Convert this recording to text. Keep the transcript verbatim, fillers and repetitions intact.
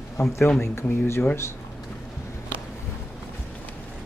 I'm filming. Can we use yours?